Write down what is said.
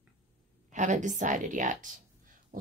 Haven't decided yet. We'll